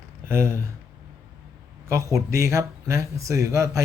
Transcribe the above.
ก็ขุดดีครับนะสื่อก็พ